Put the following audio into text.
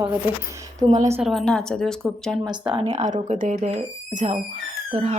स्वागत आहे. तुम्हाला सर्वांना आजचा दिवस खूप छान, मस्त आणि आरोग्यदायी जावो. तर हा.